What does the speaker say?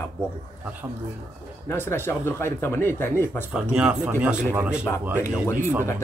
Bɔ. Alhamdulillah. N'an sera Cheikh Abdul Khair ta ma, ne ye ta, ne ye passeport, ne tɛ fankelen fɛ, ne b'a bɛɛ la wali bɛ ka.